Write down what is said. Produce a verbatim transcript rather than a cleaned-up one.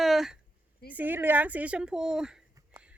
อ สีเหลืองสีชมพู